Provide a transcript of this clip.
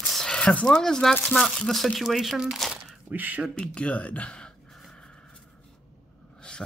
As long as that's not the situation, we should be good.